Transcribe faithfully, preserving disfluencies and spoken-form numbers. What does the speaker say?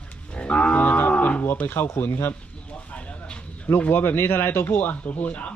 นี่นะครับเป็นวัวไปเข้าขุนครับ ลูกวัวแบบนี้เท่าไรตัวผู้อ่ะตัวผู้